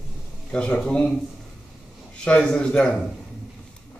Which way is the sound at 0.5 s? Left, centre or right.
Centre.